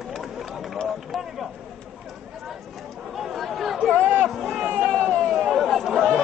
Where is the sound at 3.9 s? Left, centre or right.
Right.